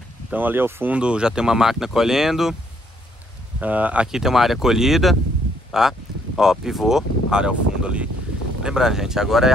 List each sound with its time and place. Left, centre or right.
0.3 s speech: centre
3.5 s speech: centre